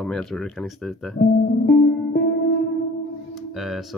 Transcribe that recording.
Men jag tror du kan lista ut det. Så.